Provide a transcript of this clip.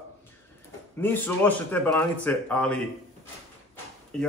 Nisu loše te bananice, ali ja